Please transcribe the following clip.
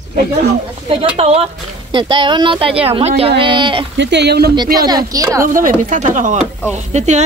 Cái cho tàu á. Nhà tay nó tay cho mới cho. Cái tiền nó bị nó bị sát tao rồi. Cái tiền.